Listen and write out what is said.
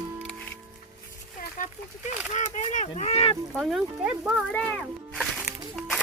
ครับ ครับ ผมยังเก็บบ่อแล้ว